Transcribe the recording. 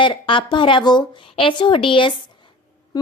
Apparao, HODs.